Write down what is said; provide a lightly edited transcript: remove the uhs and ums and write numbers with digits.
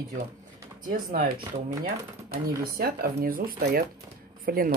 Видео. Те знают, что у меня они висят, а внизу стоят фаленопсисы.